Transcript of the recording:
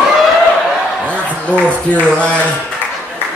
I'm from North Carolina.